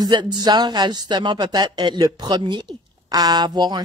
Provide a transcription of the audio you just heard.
Vous êtes du genre à justement peut-être être le premier à avoir un